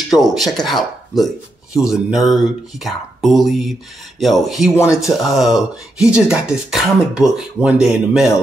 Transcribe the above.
Strode, check it out. Look, he was a nerd. He got bullied. Yo, he wanted to, he just got this comic book one day in the mail.